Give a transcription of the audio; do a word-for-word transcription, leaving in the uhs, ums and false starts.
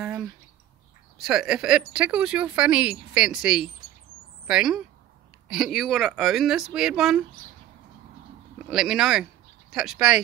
Um, so if it tickles your funny fancy thing and you want to own this weird one, let me know. Touch base.